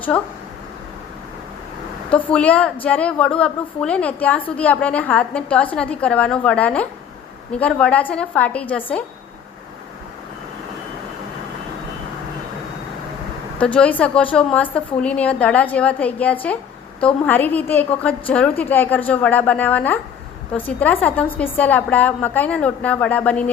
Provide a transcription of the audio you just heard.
છો. તો ફૂલ્યા, જ્યારે વડું આપણું ફૂલે ને ત્યાં સુધી આપણે એને હાથને ટચ નથી કરવાનો વડાને, નહીંતર વડા છે ને ફાટી જશે. તો જોઈ શકો છો, મસ્ત ફૂલીને દડા જેવા થઈ ગયા છે. તો મારી રીતે એક વખત જરૂરથી ટ્રાય કરજો વડા બનાવવાના. તો શીતળા સાતમ સ્પેશિયલ આપણા મકાઈના લોટના વડા બનીને.